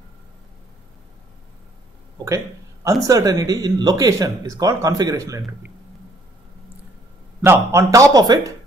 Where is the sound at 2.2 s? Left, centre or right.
Centre.